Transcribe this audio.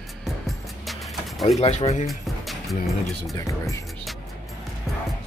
Are these lights right here? No, they're just some decorations.